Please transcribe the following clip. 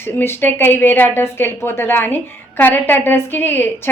Mistake అయ్యి వేరే అడ్రస్కి వెళ్ళిపోతుందా అని కరెక్ట్ అడ్రస్కి.